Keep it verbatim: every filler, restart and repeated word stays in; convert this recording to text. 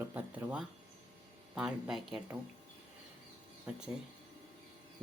ஒரு பத்து ரூபா பால் பேக்கெட்டும் வச்சு.